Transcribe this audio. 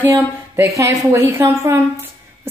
Him that came from where he come from.